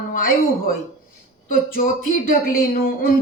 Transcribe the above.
આવ્યું હોય તો ચોથી ઢગલીનું.